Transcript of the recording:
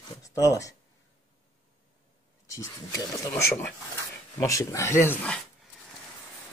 Осталось чистенькая, потому что машина грязная.